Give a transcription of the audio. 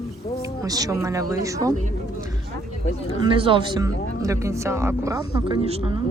Ось що в мене вийшло. Не зовсім до кінця акуратно, звісно, ну.